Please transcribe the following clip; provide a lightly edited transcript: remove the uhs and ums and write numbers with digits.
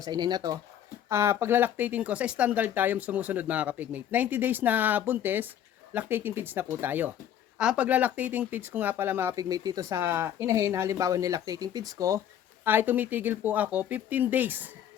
Sa inahin na to, paglalactating ko, sa standard tayo sumusunod mga kapigmate. 90 days na buntis, lactating feeds na po tayo. Ang paglalactating feeds ko nga pala mga kapigmate dito sa inahin, halimbawa ni lactating feeds ko, ay tumitigil po ako 15 days.